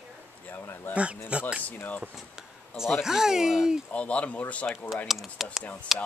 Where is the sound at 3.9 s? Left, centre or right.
Left.